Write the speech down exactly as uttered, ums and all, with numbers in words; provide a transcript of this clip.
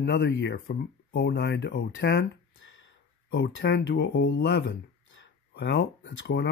Another year from oh nine to oh ten, oh ten to oh eleven. Well, that's going up.